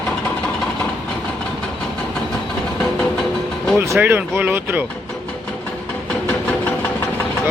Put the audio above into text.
ફૂલ સડ્યું ને ફૂલ ઉતર્યું.